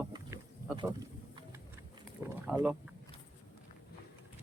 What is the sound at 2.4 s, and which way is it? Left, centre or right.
Speech, centre.